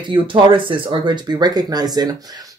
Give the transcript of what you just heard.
You Tauruses are going to be recognizing.